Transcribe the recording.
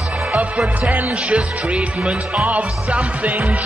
A pretentious treatment of something.